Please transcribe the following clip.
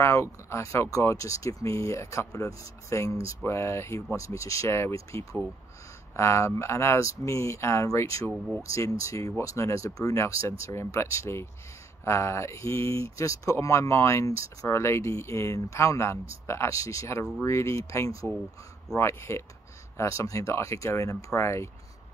I felt God just give me a couple of things where he wanted me to share with people. And as me and Rachel walked into what's known as the Brunel Centre in Bletchley, he just put on my mind for a lady in Poundland that actually she had a really painful right hip, something that I could go in and pray.